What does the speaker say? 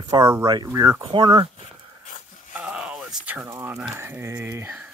Far right rear corner. Let's turn on a